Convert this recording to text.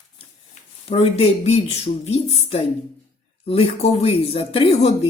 Пройде більшу відстань легковий за 3 години.